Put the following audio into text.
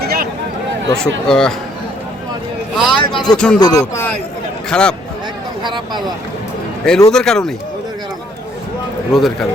দর্শক, প্রচন্ড রোদ, খারাপ। একদম খারাপ বাজার। এই রোদের কারণেই, রোদের কারণে। রোদের কারণে।